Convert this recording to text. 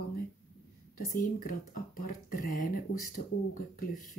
Dass ihm grad a paar Tränen aus den Augen gelaufen.